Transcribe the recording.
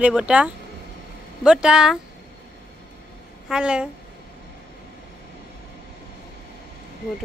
રે બોટા, બોટા, હાલો.